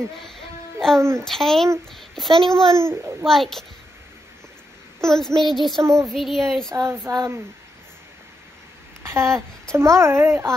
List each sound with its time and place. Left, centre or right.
0.2 s a sound: centre
1.2 s a child's voice: centre
2.7 s a child's voice: right
3.3 s speech: centre
5.0 s speech: centre
6.7 s a child's voice: right
9.0 s a child's voice: right